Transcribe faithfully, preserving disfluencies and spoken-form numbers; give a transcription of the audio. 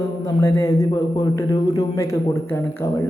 നമ്മളെ രേവതി പോയിട്ടൊരു ഒരു ഉമ്മയൊക്കെ കൊടുക്കുകയാണ് കവൾ.